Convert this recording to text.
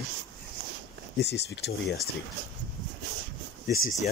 This is Victoria Street. This is the